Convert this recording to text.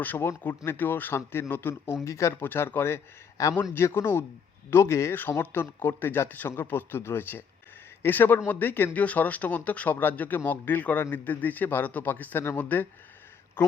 প্রশমন, কূটনীতি ও শান্তির নতুন অঙ্গীকার প্রচার করে এমন যে কোনো উদ্যোগে সমর্থন করতে জাতিসংঘ প্রস্তুত রয়েছে। এসবের মধ্যেই কেন্দ্রীয় স্বরাষ্ট্রমন্ত্রক সব রাজ্যকে মক ড্রিল করার নির্দেশ দিয়েছে। ভারত ও পাকিস্তানের মধ্যে।